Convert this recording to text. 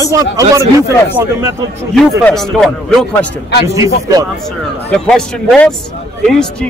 I want to get to the fundamental truth. You first. Go on. Your question. Is Jesus God? The question was, is Jesus